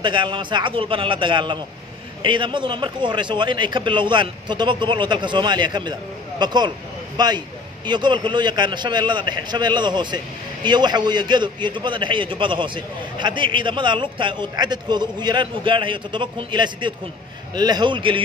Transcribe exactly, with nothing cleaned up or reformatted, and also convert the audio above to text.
Dagaalamo saacad walbana la dagaalamo. Ciidamaduna marka u horreysa waa in ay ka bilowdaan toddoba gobol oo dalka Soomaaliya ka mid a: Bakool, Bay iyo gobolka loo yaqaano Shabeellada Dhexe, Shabeellada Hoose iyo waxa weeye Gedo iyo Jubbada Dhexe iyo Jubbada Hoose. Haddii ciidamada lugta oo cadadkooda ugu yaraan uu gaadhayo toddoba kun ilaa siddeed kun la howlgeliyo.